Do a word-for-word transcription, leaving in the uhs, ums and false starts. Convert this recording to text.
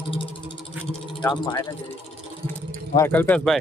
ગામમાં હાલ્યા જઈએ. હા, કલ્પેશભાઈ.